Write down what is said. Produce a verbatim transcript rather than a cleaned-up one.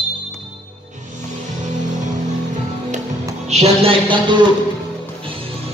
Shot line down to.